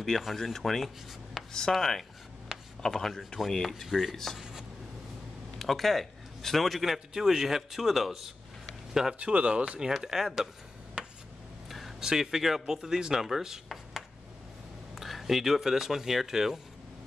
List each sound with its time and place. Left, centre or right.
0.0 s a man's voice: centre
4.4 s a sound: centre
5.6 s a man's voice: centre
9.2 s speech: right; by 10.5 s centre
11.0 s a sound: right
12.0 s speech: centre